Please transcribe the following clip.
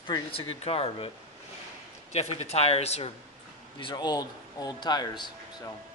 It's a good car, but definitely the tires are, these are old, old tires, so.